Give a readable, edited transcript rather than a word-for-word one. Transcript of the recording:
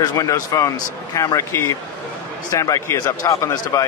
There's Windows Phone's camera key. Standby key is up top on this device.